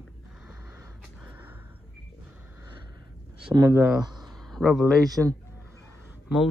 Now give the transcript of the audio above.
Some of the Revelation.